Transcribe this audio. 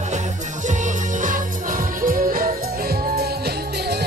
Dream of falling in love. Anything you've been.